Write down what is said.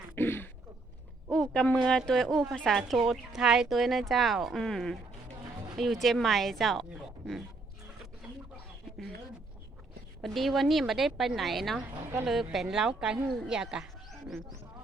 อู้กำเมืองตวย อู้ภาษาไทยตวยนะเจ้า อยู่เจียงใหม่เจ้า พอดีวันนี้บ่ได้ไปไหนเนาะ ก็เลยแป๋งเล้าไก่หื้ออยากอะ